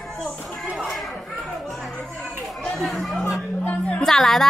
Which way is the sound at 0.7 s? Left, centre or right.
Centre.